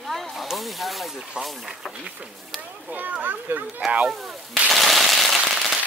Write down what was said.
I've only had like this problem like recently. Like, 'cause Ow.